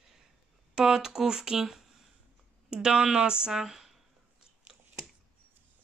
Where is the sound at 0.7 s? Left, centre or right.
Centre.